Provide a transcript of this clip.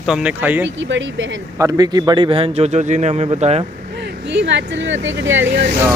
तो हमने खाई है। अरबी की बड़ी बहन। अरबी की बड़ी बहन जोजो जी ने हमें बताया। ये हिमाचल में होते हैं गडियाली और।